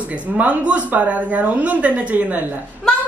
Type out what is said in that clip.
മങ്കൂസ് പറയാതെ ഞാൻ ഒന്നും തന്നെ ചെയ്യുന്നതല്ല.